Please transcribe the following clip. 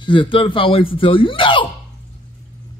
She said 35 ways to tell you no.